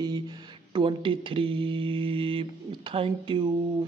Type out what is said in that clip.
23. Thank you.